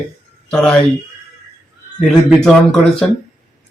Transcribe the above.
তারা এই রিলিফ বিতরণ করেছেন।